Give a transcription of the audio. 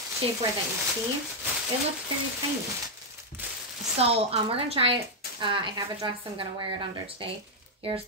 shapewear that you see, it looks very tiny. So we're going to try it. I have a dress I'm going to wear it under today. Here's